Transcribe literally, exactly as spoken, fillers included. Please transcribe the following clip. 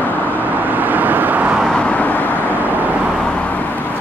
(no speech)